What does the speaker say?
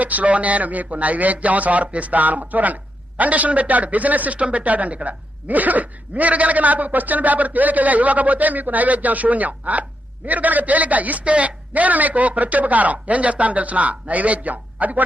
లో నేను మీకు నైవేద్యం సమర్పిస్తాను. చూడండి, కండిషన్ పెట్టాడు, బిజినెస్ సిస్టమ్ పెట్టాడండి ఇక్కడ. మీరు కనుక నాకు క్వశ్చన్ పేపర్ తేలికగా ఇవ్వకపోతే మీకు నైవేద్యం శూన్యం. మీరు కనుక తేలికగా ఇస్తే నేను మీకు ప్రత్యుపకారం ఏం చేస్తాను తెలిసిన నైవేద్యం. అది కూడా.